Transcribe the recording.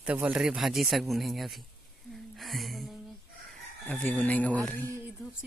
तो बोल रही भाजी साग बुनेंगे अभी। अभी बुनेंगे बोल रही। धूप।